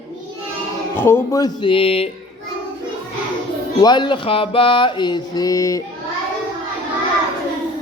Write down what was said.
ഖുബ്സി വൽ ഖബായിസി.